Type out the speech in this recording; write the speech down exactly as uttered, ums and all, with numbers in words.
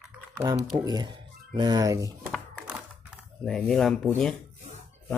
lampu ya. Nah ini, nah ini lampunya.